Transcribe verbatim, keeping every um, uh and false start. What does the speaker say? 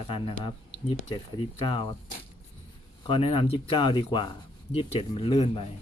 กันนะครับ ยี่สิบเจ็ด กับ ยี่สิบเก้า ครับ ก็แนะนำยี่สิบเก้า ดีกว่า ยี่สิบเจ็ด มันลื่นไป